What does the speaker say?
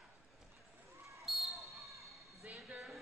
Xander.